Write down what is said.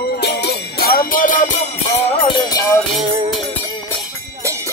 Rama Rama, Hare Hare.